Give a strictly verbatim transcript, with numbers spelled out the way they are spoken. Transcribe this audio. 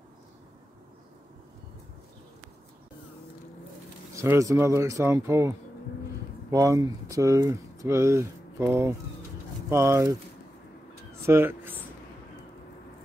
So here's another example. One, two, three, four, five, six.